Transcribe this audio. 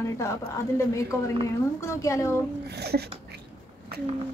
കേട്ടോ. അപ്പോൾ അതിന്റെ മേക്ക് ഓവർ എങ്ങനെയാണെന്ന് നമുക്ക് നോക്കിയാലോ.